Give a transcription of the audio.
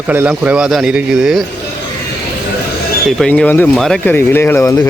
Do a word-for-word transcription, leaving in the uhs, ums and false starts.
மக்கள் எல்லாம் குறைவாக தான் இருக்குது. இப்போ இங்கே வந்து மரக்கறி விலைகளை வந்து.